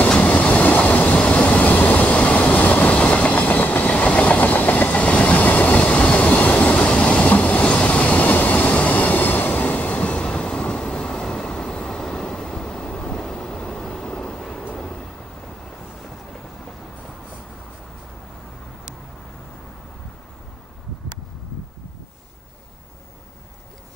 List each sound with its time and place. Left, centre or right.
0.2 s train: left
2.0 s train: left
3.0 s train: left
7.6 s train: left
14.8 s vehicle: centre